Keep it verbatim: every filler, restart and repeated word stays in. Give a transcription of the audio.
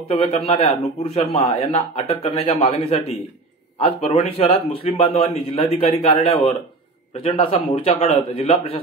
वक्तव्य करणाऱ्या नुपूर शर्मा यांना अटक करण्याच्या मागणीसाठी आज परभणी शहरात मुस्लिम बांधवांनी जिल्हाधिकारी कार्यालयावर प्रचंड असा मोर्चा काढत जिल्हा प्रशासन.